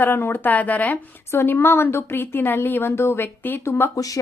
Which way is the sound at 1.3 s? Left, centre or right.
Left.